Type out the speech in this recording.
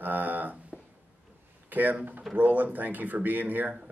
Ken, Roland, thank you for being here.